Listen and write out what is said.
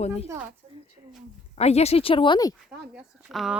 Ну, да, це не червоне. А є ще й червоний? Так, м'ясо червоне.